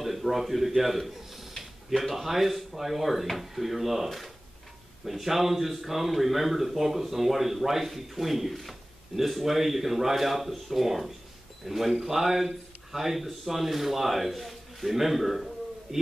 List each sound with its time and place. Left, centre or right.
0.0 s a man's voice: centre
15.9 s a man's voice: centre